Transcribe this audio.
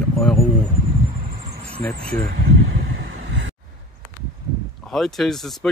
Euro Schnäppchen. Heute ist es